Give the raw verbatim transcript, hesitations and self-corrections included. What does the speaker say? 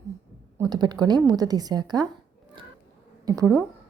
మూత పెట్టుకొని మూత తీసాక ఇప్పుడు.